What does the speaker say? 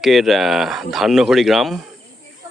ধান্যঘোরী গ্রাম।